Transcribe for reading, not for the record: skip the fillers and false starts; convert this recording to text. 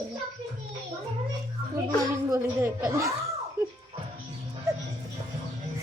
Good morning બોલી દો એક જ.